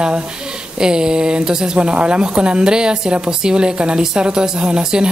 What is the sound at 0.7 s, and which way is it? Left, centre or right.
Speech, centre.